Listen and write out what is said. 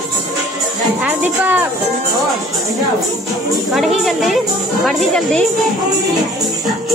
अरे दीपक, बढ़ी जल्दी, बढ़ी जल्दी।